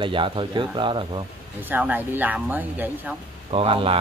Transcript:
Là vợ thôi trước đó rồi phải không? Thì sau này đi làm mới gãy sống. Con anh là.